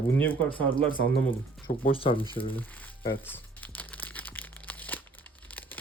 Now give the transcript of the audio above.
Bu niye bu kadar sardılarsa anlamadım. Çok boş sarmışlar onu. Evet.